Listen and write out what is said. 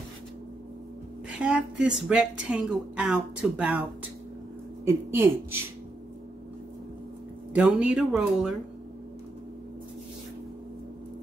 Pat this rectangle out to about an inch. Don't need a roller.